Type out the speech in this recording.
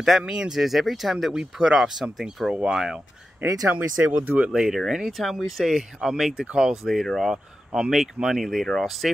What that means is every time that we put off something for a while, anytime we say we'll do it later, anytime we say I'll make the calls later, I'll make money later, I'll save